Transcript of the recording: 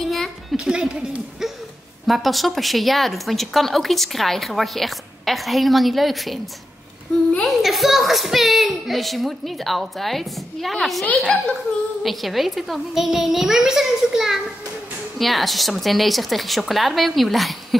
Knijperdingen. Maar pas op als je ja doet, want je kan ook iets krijgen wat je echt, echt helemaal niet leuk vindt. Nee, een vogelspin! Dus je moet niet altijd ja zeggen. Je weet het nog niet. Want je weet het nog niet. Nee, nee, nee, maar we zijn een chocolade. Ja, als je zo meteen nee zegt tegen je chocolade, ben je ook niet blij.